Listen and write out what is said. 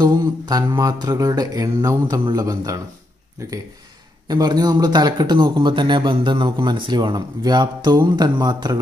തന്മാത്രകളുടെ എണ്ണവും തമ്മിലുള്ള ബന്ധമാണ്. ഓക്കെ, ഞാൻ പറഞ്ഞു നമ്മൾ തലക്കെട്ട് നോക്കുമ്പോൾ തന്നെ ആ ബന്ധം നമുക്ക് മനസ്സിൽ വേണം. വ്യാപ്തവും തന്മാത്രകളുടെ